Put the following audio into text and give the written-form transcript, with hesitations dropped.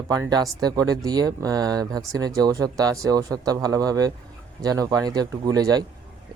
পানিটা আস্তে করে দিয়ে ভ্যাকসিনের যে ওষুধটা আছে ওষুধটা ভালোভাবে যেন পানিতে একটু গুলে যায়।